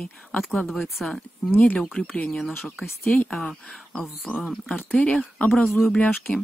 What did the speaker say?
Откладывается не для укрепления наших костей, а в артериях, образуя бляшки.